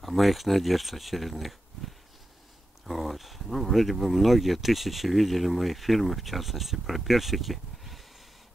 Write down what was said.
Моих надежд очередных. Вот. Ну, вроде бы многие тысячи видели мои фильмы, в частности, про персики.